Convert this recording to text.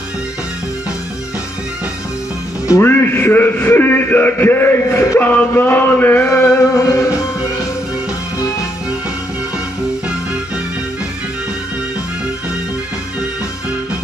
We should see the gates by morning.